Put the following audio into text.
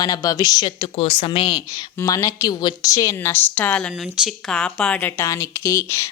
మన భవిష్యత్తు కోసమే, మనకి వచ్చే నష్టాల నుంచి కాపాడటానికి.